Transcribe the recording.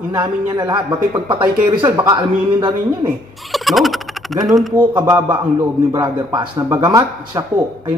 Inamin niya na lahat. Pati pagpatay kay Rizal, baka aminin na rin yan eh. No? Ganun po kababa ang loob ni Brother Paas na bagamat siya po ay